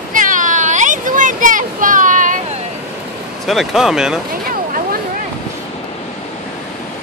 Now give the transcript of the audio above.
No, it went that far. It's gonna come, Anna. I know. I want to run.